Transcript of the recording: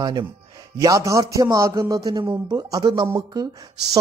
യാഥാർത്ഥ്യമാകുന്നതിന് മുമ്പ് അത് നമുക്ക്.